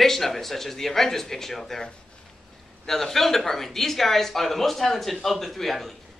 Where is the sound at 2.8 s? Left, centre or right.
Centre.